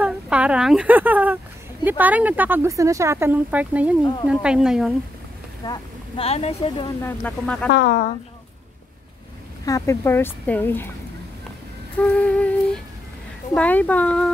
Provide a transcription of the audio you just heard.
Parang. Hindi, parang nagkakagusto na siya ata nung park na yun eh. Nung time na yun. Naana siya doon na kumakanta. Oo. Happy birthday. Hi. Bye-bye.